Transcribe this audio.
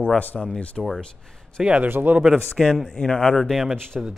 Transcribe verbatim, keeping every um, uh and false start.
Rust on these doors. So yeah, there's a little bit of skin, you know, outer damage to the